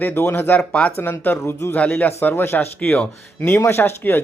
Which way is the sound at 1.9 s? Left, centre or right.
Left.